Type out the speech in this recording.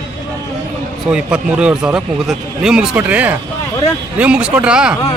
So 23,500ಕ್ಕೆ ಮುಗ್ದೈತಿ. ನೀವು ಮುಗಿಸ್ಕೊಟ್ರಿ? ನೀವು ಮುಗಿಸ್ಕೊಟ್ರಾ?